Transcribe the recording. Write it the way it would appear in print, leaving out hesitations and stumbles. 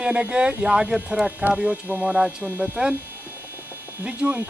የነገ የአገር ተረካቢዎች በመሆናቸውን መጠን ልዩ።